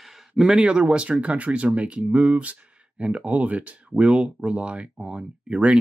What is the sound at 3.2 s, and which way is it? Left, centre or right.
Speech, right.